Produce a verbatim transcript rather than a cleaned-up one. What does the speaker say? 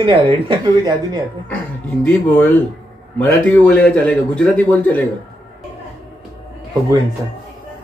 नहीं आ रहा, इंडिया में कुछ याद ही नहीं आता। हिंदी बोल, मराठी भी बोलेगा चलेगा, गुजराती बोल चलेगा। फग्गू इंसान।